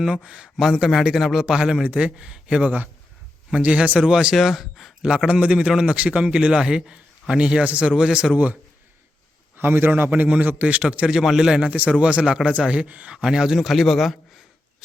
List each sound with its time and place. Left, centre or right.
0.0 s a man's voice: centre
0.5 s a man's voice: centre
1.8 s a man's voice: right
4.1 s a man's voice: centre
5.0 s a man's voice: centre
9.6 s a man's voice: right
9.9 s a man's voice: right
10.9 s a man's voice: right
11.2 s a man's voice: centre; by 13.1 s right
13.2 s a man's voice: centre
13.7 s speech: centre